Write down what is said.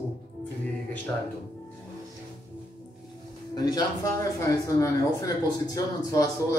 Für die Gestaltung. Wenn ich anfange, fange ich in eine offene Position und zwar so,